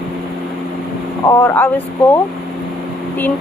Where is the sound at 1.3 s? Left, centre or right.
Centre.